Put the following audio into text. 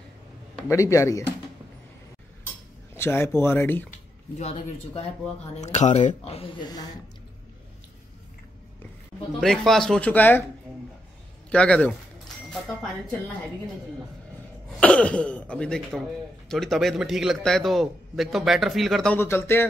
बड़ी प्यारी है। चाय पोहा रेडी, जो आधा गिर चुका है पोहा खाने में, खा रहे हैं। और फिर गिरना है। ब्रेकफास्ट हो चुका है। क्या कहते हो? बताओ फाइनल चलना है भी कि नहीं चलना? अभी देखता हूँ, थोड़ी तबीयत में ठीक लगता है तो देखता हूँ, बेटर फील करता हूँ तो चलते हैं।